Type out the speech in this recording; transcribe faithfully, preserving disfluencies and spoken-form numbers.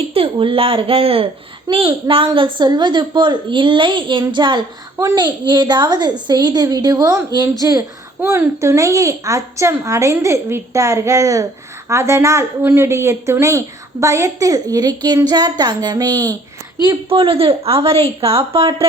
உள்ளார்கள். நீ நாங்கள் சொல்வது போல் இல்லை என்றால் உன்னை ஏதாவது செய்து விடுவோம் என்று உன் துணையை அச்சம் அடைந்து விட்டார்கள். அதனால் உன்னுடைய துணை பயத்தில் இருக்கின்றார் தங்கமே. இப்பொழுது அவரை காப்பாற்ற.